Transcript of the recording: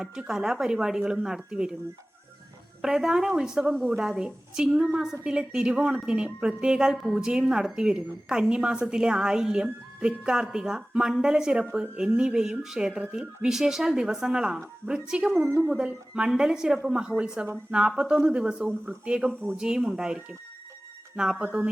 മറ്റു കലാപരിപാടികളും നടത്തിവരുന്നു. പ്രധാന ഉത്സവം കൂടാതെ ചിങ്ങമാസത്തിലെ തിരുവോണത്തിന് പ്രത്യേകാൽ പൂജയും നടത്തിവരുന്നു. കന്നിമാസത്തിലെ ആയില്യം, തൃക്കാർത്തിക, മണ്ഡലചിറപ്പ് എന്നിവയും ക്ഷേത്രത്തിൽ വിശേഷാൽ ദിവസങ്ങളാണ്. വൃശ്ചികം 1 മുതൽ മണ്ഡലച്ചിറപ്പ് മഹോത്സവം 41 ദിവസവും പ്രത്യേകം പൂജയും ഉണ്ടായിരിക്കും. 41.